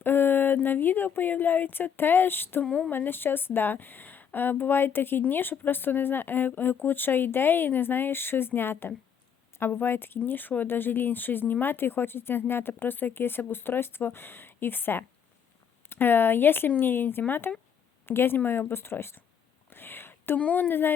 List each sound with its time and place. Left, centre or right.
0.0 s speech: left
19.7 s whispering: left
20.4 s speech: left
20.7 s speech: left